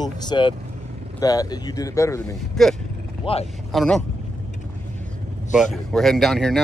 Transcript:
Said that you did it better than me. Good. Why? I don't know. But we're heading down here now.